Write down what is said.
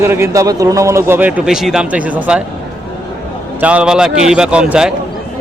করে কিনতে হবে, তুলনামূলকভাবে একটু বেশি দাম চাইছে চাচায়। চাওয়ার বেলা কেই বা কম চায়।